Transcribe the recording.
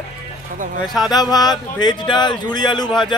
সাদা ভাত, ভেজ ডাল, ঝুড়ি আলু ভাজা।